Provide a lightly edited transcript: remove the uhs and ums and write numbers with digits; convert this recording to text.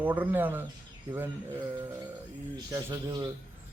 ഓർഡറിനെയാണ് ഇവൻ ഈ കേശവദേവ്.